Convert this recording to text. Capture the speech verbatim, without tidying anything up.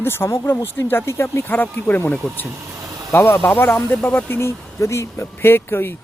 কিন্তু সমগ্র মুসলিম জাতিকে আপনি খারাপ কি করে মনে করছেন? বাবা বাবা রামদেব বাবা তিনি যদি ফেক ওই।